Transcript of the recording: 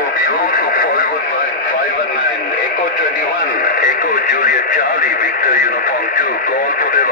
You also 519, 519, Echo 21, Echo Juliet Charlie, Victor Uniform 2, Golf Hotel.